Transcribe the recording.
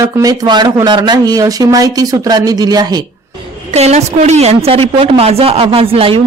रकमेत वाढ होणार नाही, अशी माहिती सूत्रांनी दिली आहे. कैलास कोळी यांचा रिपोर्ट, माझा आवाज लाईव्ह.